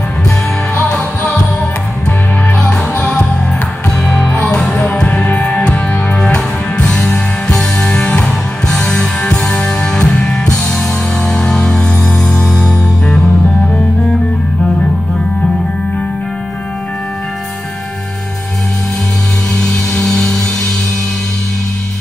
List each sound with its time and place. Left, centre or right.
0.8 s music: centre
4.5 s music: centre
20.0 s a sound: centre